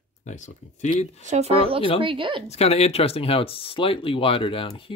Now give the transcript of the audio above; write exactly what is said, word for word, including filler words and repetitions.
Nice looking feed. For, So far, it looks you know, pretty good. It's kind of interesting how it's slightly wider down here.